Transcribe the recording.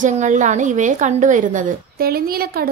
രാജ്യങ്ങളിലാണ് ഇവയെ കണ്ടുവരുന്നത്. തെളിനീല.